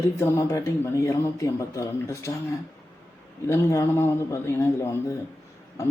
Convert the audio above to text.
வெறித்தனமாக பேட்டிங் பண்ணி 286 ரன் அடிச்சிட்டாங்க. இதன் காரணமாக வந்து பார்த்திங்கன்னா இதில் வந்து.